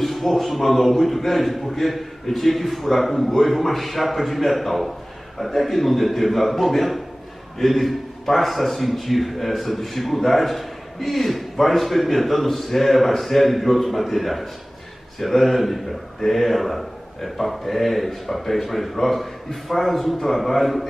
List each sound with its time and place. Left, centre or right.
0.0 s a man's voice: centre